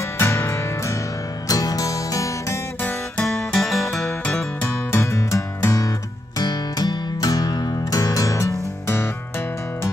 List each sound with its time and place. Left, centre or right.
0.0 s music: left
1.5 s music: left
3.3 s music: centre
4.9 s music: left
6.4 s music: left
8.8 s music: left